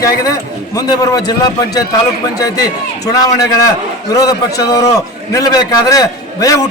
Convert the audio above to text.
ಆಗಿದೆ. ಮುಂದೆ ಬರುವ ಜಿಲ್ಲಾ ಪಂಚಾಯತ್, ತಾಲೂಕು ಪಂಚಾಯತಿ ಚುನಾವಣೆಗಳ ವಿರೋಧ ಪಕ್ಷದವರು ನಿಲ್ಲಬೇಕಾದ್ರೆ ಭಯ.